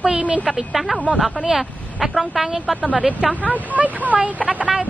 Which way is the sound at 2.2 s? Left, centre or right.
Centre.